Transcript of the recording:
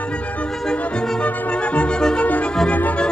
(no speech)